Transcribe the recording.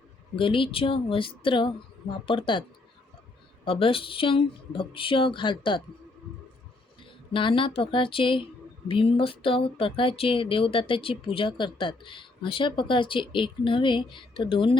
गलिच्छ वस्त्र वापरतात. अभक्ष्य भक्ष्य घालतात. नाना प्रकारचे बीभत्स प्रकारचे देवतांची पूजा करतात. अशा प्रकारचे एक नव्हे तर दोन.